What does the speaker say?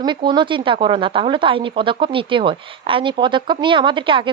তুমি কোনো চিন্তা করো না, তাহলে তো আইনি পদক্ষেপ নিতে হয়। আইনি পদক্ষেপ নিয়ে আমাদেরকে আগে।